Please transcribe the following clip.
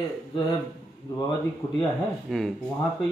जो है जो बाबा जी कुटिया है वहाँ पे।